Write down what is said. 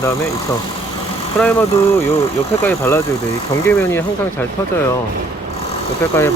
다음에 이쵸. 프라이머도 요 옆에까지 발라줘야 돼요. 이 경계면이 항상 잘 터져요. 옆에까지.